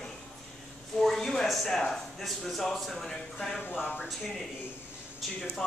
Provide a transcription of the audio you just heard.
For USF, this was also an incredible opportunity to define.